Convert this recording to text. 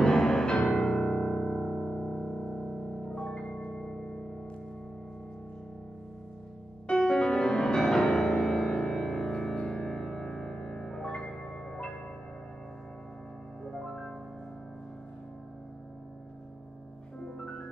(no speech)